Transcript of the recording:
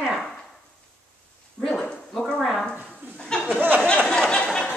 Really, look around.